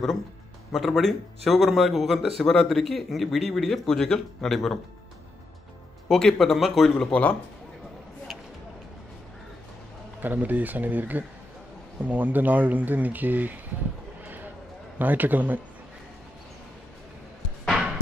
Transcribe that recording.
நடைபெறும். மற்றபடி சிவபெருமானுக்கு உகந்த சிவராத்திரிக்கு இங்கே விடிய விடிய பூஜைகள் நடைபெறும். ஓகே, இப்போ நம்ம கோயிலுக்குள்ளே போகலாம். கணபதி சந்நிதி இருக்குது. நம்ம வந்த நாள் வந்து இன்றைக்கி ஞாயிற்றுக்கிழமை.